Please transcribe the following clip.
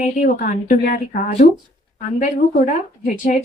అనేది ఒక అంటువ్యాధి కాదు. అందరూ కూడా HIV.